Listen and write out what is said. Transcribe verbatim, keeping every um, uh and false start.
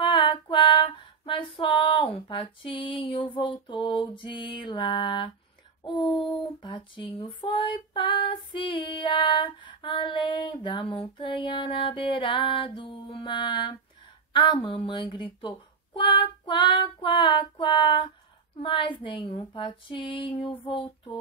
Quá, quá, mas só um patinho voltou de lá. Um patinho foi passear além da montanha, na beira do mar. A mamãe gritou quá, quá, quá, quá, mas nenhum patinho voltou.